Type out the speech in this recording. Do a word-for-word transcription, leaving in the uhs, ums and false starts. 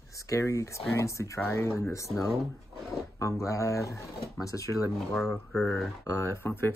Scary experience to drive in the snow. I'm glad my sister let me borrow her uh, F one fifty.